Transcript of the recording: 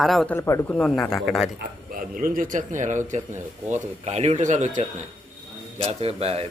అవతల పడుకుని ఉన్నది అక్కడ అది. అందులోంచి వచ్చేస్తున్నాయి, ఎలా వచ్చేస్తున్నాయి, కోత ఖాళీ ఉంటే చాలు వచ్చేస్తున్నాయి. జాగ్రత్తగా.